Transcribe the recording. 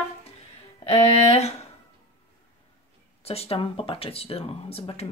Coś tam popatrzeć do domu, zobaczymy.